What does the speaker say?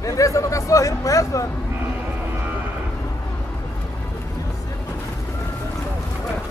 Vender, você vai ficar sorrindo pro resto do ano.